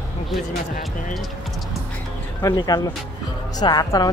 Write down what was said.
गुरुजीमा छ हात यहाँ, निकाल्नु यसो हात चलाउँदै।